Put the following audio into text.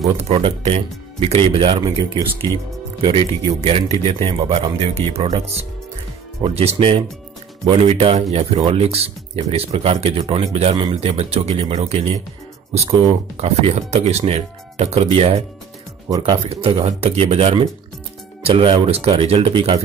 बहुत प्रोडक्ट हैं बिक रही बाजार में, क्योंकि उसकी प्योरिटी की वो गारंटी देते हैं बाबा रामदेव की ये प्रोडक्ट्स। और जिसने बॉर्नविटा या फिर हॉर्लिक्स या फिर इस प्रकार के जो टॉनिक बाजार में मिलते हैं बच्चों के लिए, बड़ों के लिए, उसको काफ़ी हद तक इसने टक्कर दिया है और काफ़ी हद तक ये बाजार में चल रहा है और इसका रिजल्ट भी काफ़ी।